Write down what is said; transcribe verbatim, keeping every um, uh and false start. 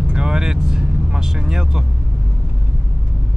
Говорит, машин нету.